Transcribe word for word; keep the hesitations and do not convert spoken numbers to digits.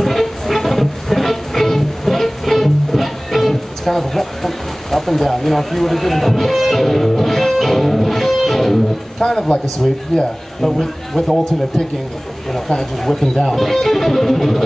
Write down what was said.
It's kind of up and down. You know, if you were to do kind of like a sweep, yeah, but with, with alternate picking, you know, kind of just whipping down.